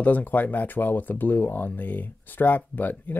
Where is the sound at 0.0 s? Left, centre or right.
Left.